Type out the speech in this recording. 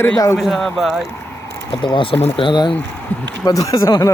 Kami sa bahay. Patuka sa manok yan tayo. Patuka sa manok.